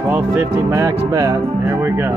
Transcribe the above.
1250 max bet. Here we go.